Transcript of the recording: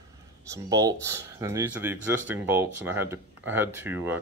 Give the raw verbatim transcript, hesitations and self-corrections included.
Some bolts, and these are the existing bolts, and I had to I had to uh,